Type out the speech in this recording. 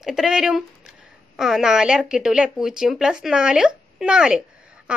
എത്ര വരും? 4 ഇറക്കിട്ടു അല്ലേ? 0 പ്ലസ് 4 4.